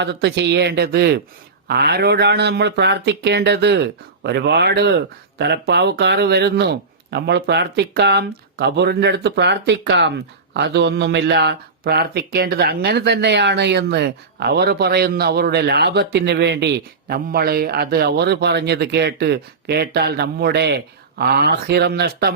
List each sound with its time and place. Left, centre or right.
0.0 s speech: right